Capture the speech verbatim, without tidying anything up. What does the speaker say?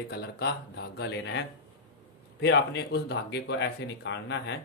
Colour का धागा लेना है। फिर आपने उस धागे को ऐसे निकालना है।